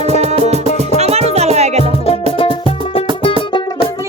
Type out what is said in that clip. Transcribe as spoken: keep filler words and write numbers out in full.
আমারও জ্বালা হয়ে গেল। বুঝলি?